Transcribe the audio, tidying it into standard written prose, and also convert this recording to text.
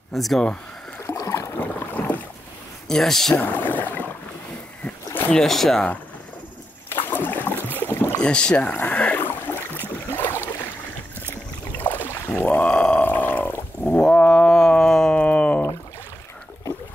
Let's go. よっしゃ。よっしゃ。よっしゃ。Wow. Wow.